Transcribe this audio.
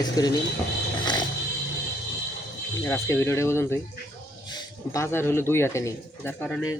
করে নিন। আর আজকে ভিডিওটা পর্যন্তই। বাজার হলো দুই হাতে নেই, যার কারণে।